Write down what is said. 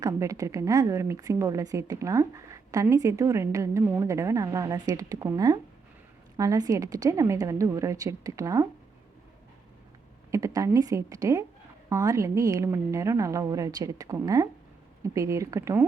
கம்பு எடுத்துருக்கேங்க. அது ஒரு மிக்சிங் பவுலில் சேர்த்துக்கலாம். தண்ணி சேர்த்து ஒரு 2லேருந்து 3 தடவை நல்லா அலசி எடுத்துக்கோங்க. அலசி எடுத்துகிட்டு நம்ம இதை வந்து ஊற வச்சு எடுத்துக்கலாம். இப்போ தண்ணி சேர்த்துட்டு 6லேருந்து 7 மணி நேரம் நல்லா ஊற வச்சு எடுத்துக்கோங்க. இப்போ இது இருக்கட்டும்.